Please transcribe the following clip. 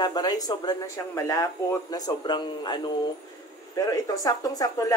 Baray, sobra na siyang malapot, na sobrang ano. Pero ito, saktong-sakto lang.